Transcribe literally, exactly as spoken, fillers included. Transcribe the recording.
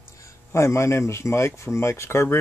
Hi, my name is Mike from Mike's Carburetor.